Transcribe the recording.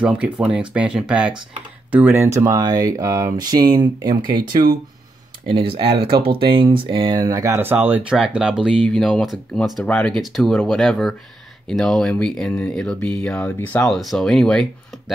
Drum kit for the expansion packs, threw it into my Maschine MK2, and then just added a couple things, and I got a solid track that I believe, you know, once the rider gets to it or whatever, you know, and it'll be solid. So anyway,